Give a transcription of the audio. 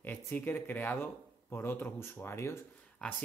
Stickers creados por otros usuarios. Así.